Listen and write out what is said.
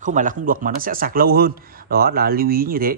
Không phải là không được mà nó sẽ sạc lâu hơn. Đó là lưu ý như thế.